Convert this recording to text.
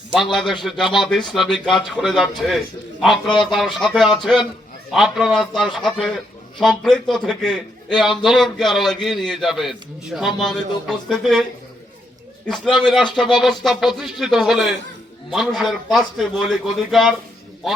বাংলাদেশে জামাত ইসলামী কাজ করে যাচ্ছে। আপনারা তার সাথে আছেন, আপনারা তার সাথে সম্পৃক্ত থেকে এই আন্দোলনকে আরো এগিয়ে নিয়ে যাবেন। সম্মানিত উপস্থিতি, ইসলামী রাষ্ট্র ব্যবস্থা প্রতিষ্ঠিত হলে মানুষের পাঁচটি মৌলিক অধিকার।